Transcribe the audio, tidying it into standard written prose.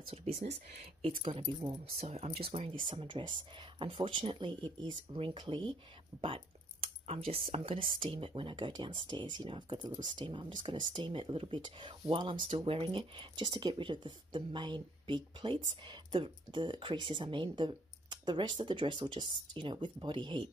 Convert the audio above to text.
Sort of business, it's going to be warm. So I'm just wearing this summer dress. Unfortunately, it is wrinkly, but I'm going to steam it when I go downstairs. You know, I've got the little steamer. I'm just going to steam it a little bit while I'm still wearing it, just to get rid of the main big pleats, the creases, I mean. The rest of the dress will just, you know, with body heat,